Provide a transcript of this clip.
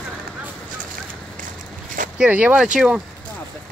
¿Quieres llevar el chivo?